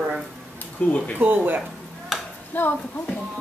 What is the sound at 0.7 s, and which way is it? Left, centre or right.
Speech, left.